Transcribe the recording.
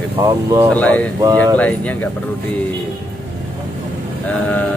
Allah Selain yang lainnya nggak perlu di.